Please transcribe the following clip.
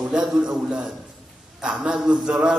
أولاد الأولاد، أعمال الذراري.